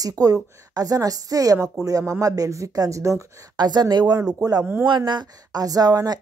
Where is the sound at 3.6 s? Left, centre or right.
Right.